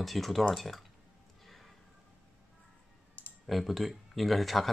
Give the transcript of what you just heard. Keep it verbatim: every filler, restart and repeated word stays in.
提出多少钱。哎，不对，应该是查看。